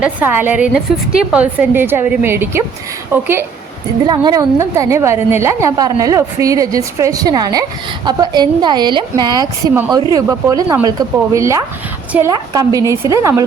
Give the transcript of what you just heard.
സാലറിയിൽ നിന്ന് 50% അവർ മേടിക്കും. ഓക്കെ, ഇതിലങ്ങനെ ഒന്നും തന്നെ വരുന്നില്ല. ഞാൻ പറഞ്ഞല്ലോ, ഫ്രീ രജിസ്ട്രേഷനാണ്. അപ്പോൾ എന്തായാലും മാക്സിമം ഒരു രൂപ പോലും നമ്മൾക്ക് പോവില്ല. ചില കമ്പനീസിൽ നമ്മൾ.